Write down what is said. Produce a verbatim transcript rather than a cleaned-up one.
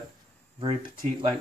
Very petite, light.